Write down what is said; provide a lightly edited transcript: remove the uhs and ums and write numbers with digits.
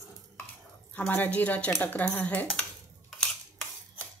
हमारा जीरा चटक रहा है।